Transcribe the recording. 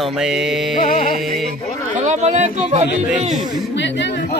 Mai. Assalamualaikum, Habibi.